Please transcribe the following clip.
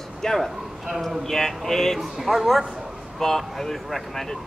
Gareth. Yeah, it's hard work, but I would recommend it.